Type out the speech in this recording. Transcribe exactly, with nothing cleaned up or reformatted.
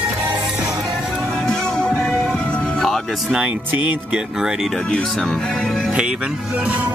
August nineteenth, getting ready to do some paving.